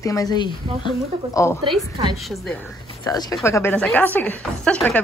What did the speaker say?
Tem mais aí? Nossa, tem muita coisa. Ó. Tem 3 caixas dela. Você acha que vai caber nessa caixa? Você acha que vai caber?